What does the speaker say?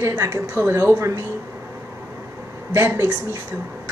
I can pull it over me. That makes me feel